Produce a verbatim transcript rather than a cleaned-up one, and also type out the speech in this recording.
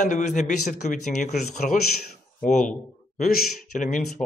Енді өзіне бес рет көбейтсең, екі жүз қырық үш, ол үш және минус.